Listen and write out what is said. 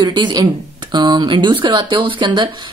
Induce करवाते हो उसके अंदर।